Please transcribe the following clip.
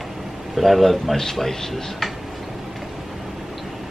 But I love my spices.